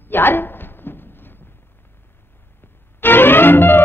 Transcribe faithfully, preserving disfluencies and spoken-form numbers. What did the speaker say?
யாரு?